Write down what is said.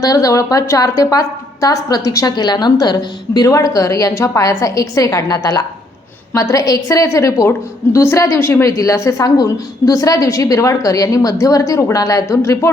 तर जवळपास 4 ते 5 तास प्रतीक्षा केल्यानंतर बिरवाडकर यांच्या पायाचा एक्सरे काढण्यात आला. मात्र एक्सरेचे रिपोर्ट दुसऱ्या दिवशी मिळतील असे सांगून दुसऱ्या दिवशी बिरवाडकर यांनी मध्यवर्ती रुग्णालयातून रिपोर्ट.